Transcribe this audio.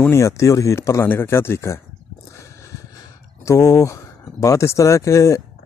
नहीं आती और हीट पर लाने का क्या तरीका है। तो बात इस तरह है कि।